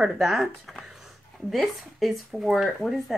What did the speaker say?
Part of that. This is for, what is that?